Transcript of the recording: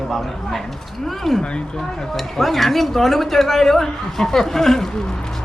Bá nyanc ninh dorh ninh mbuo jai sai liuz.